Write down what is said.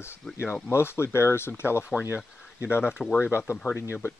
You know, mostly bears in California, you don't have to worry about them hurting you, but